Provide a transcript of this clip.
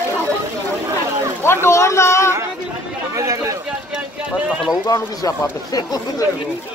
اوہ ڈور لا۔ پر ہلاؤ گا اوہنوں کی سیاپا تے۔